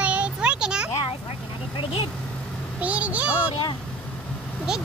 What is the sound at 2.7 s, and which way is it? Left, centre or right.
Vehicle, right.